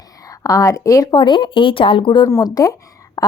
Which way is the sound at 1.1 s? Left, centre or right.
Left.